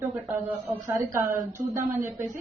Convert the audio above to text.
ఒకసారి చూద్దామని చెప్పేసి.